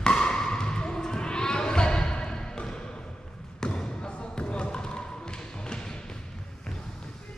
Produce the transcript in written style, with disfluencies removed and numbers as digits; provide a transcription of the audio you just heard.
あそこは。